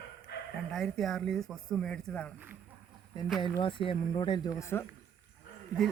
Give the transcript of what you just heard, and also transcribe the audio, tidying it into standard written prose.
2006 വസ്തു മേടിച്ചതാണ്. എന്റെ അയൽവാസിയെ മുണ്ടോടയിൽ ജോസ് ഇതിൽ.